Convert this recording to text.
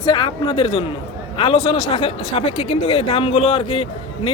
আপনাদের জন্য আলোচনা সাপেক্ষে কিন্তু এই দামগুলো আর কি।